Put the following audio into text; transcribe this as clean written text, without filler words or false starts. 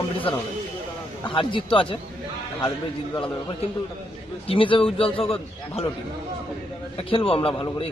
Competition হবে, হার জিত তো আছে, হারবে জিতবে আলাদা ব্যাপার, কিন্তু টিম হিসেবে উজ্জ্বল সংঘ ভালো টিম, খেলবো আমরা ভালো করেই।